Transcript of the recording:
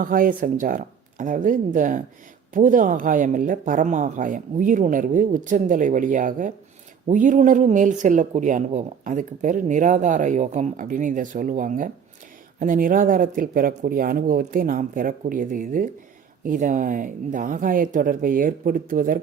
ஆகாய சஞ்சாரம், அதாவது இந்த பூத ஆகாயம் இல்லை, பரமாகாயம், உயிருணர்வு உச்சந்தலை வழியாக உயிருணர்வு மேல் செல்லக்கூடிய அனுபவம். அதுக்கு பேர் நிராதார யோகம் அப்படின்னு இதை சொல்லுவாங்க. அந்த நிராதாரத்தில் பெறக்கூடிய அனுபவத்தை நாம் பெறக்கூடியது இது. இந்த ஆகாய தொடர்பை ஏற்படுத்துவதற்கு.